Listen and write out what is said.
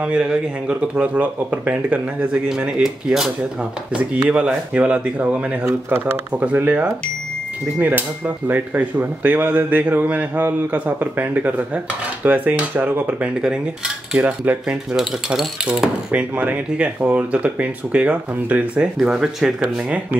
काम ये रहेगा कि हैंगर को थोड़ा थोड़ा ऊपर बेंड करना है, जैसे कि मैंने एक किया था शायद, हाँ जैसे कि ये वाला है, ये वाला दिख रहा होगा, मैंने हल्का सा फोकस ले लिया यार, दिख नहीं रहा है ना, थोड़ा लाइट का इशू है ना। तो ये वाला देख रहे होगे मैंने हल्का सा ऊपर बेंड कर रखा है, तो ऐसे ही इन चारों का ऊपर बेंड करेंगे। ये रहा ब्लैक पेंट मेरे पास रखा था, तो पेंट मारेंगे, ठीक है। और जब तक पेंट सूखेगा हम ड्रिल से दीवार पे छेद कर लेंगे।